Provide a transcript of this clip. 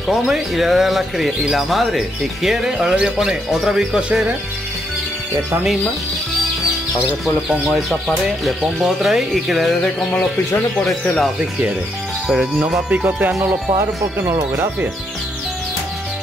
Come y le da a las crías. Y la madre, si quiere, ahora le voy a poner otra bizcochera, esta misma. Ahora después le pongo esta pared, le pongo otra ahí y que le dé de comer los pichones por este lado si quiere. Pero no va a picotearnos los pájaros porque no los gracia.